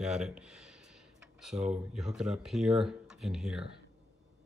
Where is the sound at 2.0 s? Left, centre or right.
Centre.